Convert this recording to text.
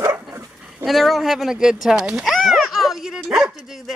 And they're all having a good time. Ah! Oh, you didn't have to do that.